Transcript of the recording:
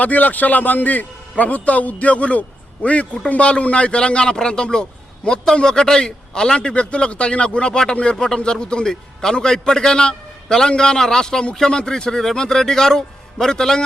10 లక్షల మంది ప్రభుత్వ ఉద్యోగులు ఈ కుటుంబాలు ఉన్నాయి తెలంగాణ ప్రాంతంలో. మొత్తం ఒకటై అలాంటి వ్యక్తులకు తగిన గుణపాఠం నేర్పడం జరుగుతుంది. కనుక ఇప్పటికైనా తెలంగాణ రాష్ట్ర ముఖ్యమంత్రి శ్రీ రేవంత్ రెడ్డి గారు మరి తెలంగాణ.